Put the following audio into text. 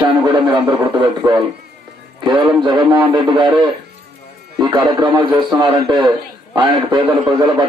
విషయాన్ని కూడా మీరు అందరూ గుర్తుపెట్టుకోవాలి. కేవలం జగన్మోహన్ రెడ్డి గారే ఈ కార్యక్రమాలు చేస్తున్నారంటే ఆయనకు పేదల ప్రజల పట్ల.